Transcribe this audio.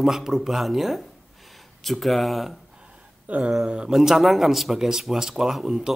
Rumah perubahannya juga mencanangkan sebagai sebuah sekolah untuk